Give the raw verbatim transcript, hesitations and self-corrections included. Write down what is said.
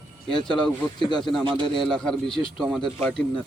এছাড়া উপস্থিত আছেন আমাদের এলাকার বিশিষ্ট আমাদের পার্টির নেতা।